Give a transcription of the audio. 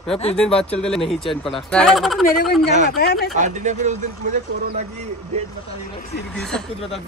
मैं कुछ दिन बाद चलते नहीं चैन पड़ा। अरे, वो तो मेरे को इंजाम आता है हमेशा। आंटी ने फिर उस दिन मुझे कोरोना की डेट बता दी, वैक्सीन की सब कुछ बता।